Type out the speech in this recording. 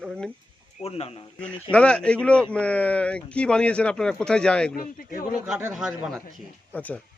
ওর নাও না। দাদা, এগুলো কি বানিয়েছেন আপনারা, কোথায় যায় এগুলো? এগুলো কাঠের হাঁস বানাচ্ছি। আচ্ছা।